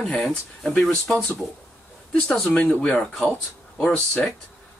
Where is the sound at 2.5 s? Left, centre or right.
Centre.